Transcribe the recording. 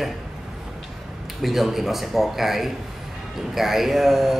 Bình thường thì nó sẽ có những cái.